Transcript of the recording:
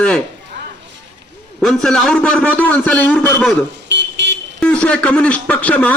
ಒಂದ್ಸಲ ಅವ್ರು ಬರ್ಬೋದು, ಒಂದ್ಸಲ ಇವ್ರು ಬರ್ಬೋದು. ಕಮ್ಯುನಿಸ್ಟ್ ಪಕ್ಷ.